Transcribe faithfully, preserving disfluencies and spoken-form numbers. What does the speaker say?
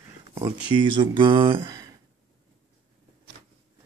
All the keys look good.